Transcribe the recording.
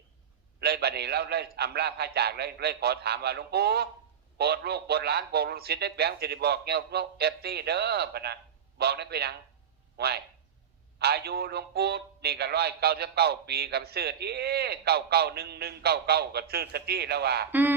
เลยบัดนี้เราเลยอำลาพาจากเลยขอถามว่าหลวงปู่โปรดลูกโปรดหลานโปรดลูกศิษย์ได้แปลงสิได้บอกแนวเอฟซีเด้อพะนะ บอกได้ไปหยัง ห่วย อายุหลวงปู่นี่ก็ 199 ปี ก็ซื้อที่ 991199 ก็ซื้อสติแล้วว่า